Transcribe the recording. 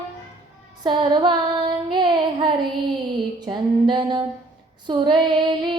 सर्वांगे Hari Chandan सुरेली.